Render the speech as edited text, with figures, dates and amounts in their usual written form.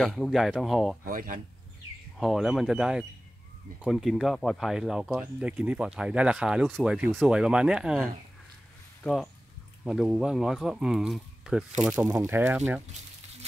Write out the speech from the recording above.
ลูกใหญ่ต้องห่อ ห่อให้ทัน ห่อแล้วมันจะได้คนกินก็ปลอดภัยเราก็ได้กินที่ปลอดภัยได้ราคาลูกสวยผิวสวยประมาณเนี้ยก็มาดูว่าน้อยก็เผือกส่วนผสมของแท้ครับเนี่ย